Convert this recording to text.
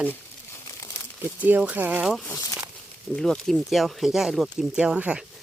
กระเจียวขาว ลวกจิ้มแจ่วให้ยายลวกจิ้มแจ่วนะคะ